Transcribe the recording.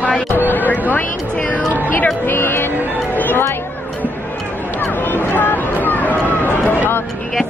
We're going to Peter Pan Flight. Oh, you guys.